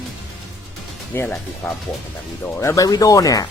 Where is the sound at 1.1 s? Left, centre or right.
Left.